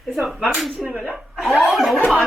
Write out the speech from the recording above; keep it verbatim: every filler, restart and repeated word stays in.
그래서 마음에 드시는 거죠? 어, 너무 마음에.